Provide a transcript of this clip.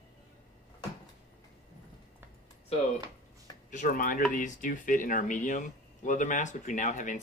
So, just a reminder, these do fit in our medium leather mask, which we now have in